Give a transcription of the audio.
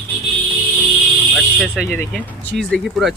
अच्छे से ये देखिए चीज़ देखिए पूरा।